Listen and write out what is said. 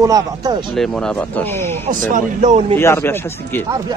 14. الليمون 14. أصفر اللون من هي ربيع شحال تقي؟ ربيع.